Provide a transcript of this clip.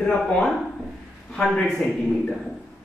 Upon 100 centimeter.